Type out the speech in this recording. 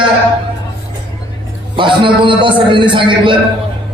भाषणातून आता सगळ्यांनी सांगितलं.